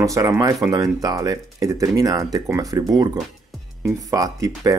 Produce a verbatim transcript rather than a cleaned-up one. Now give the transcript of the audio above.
Non sarà mai fondamentale e determinante come a Friburgo. Infatti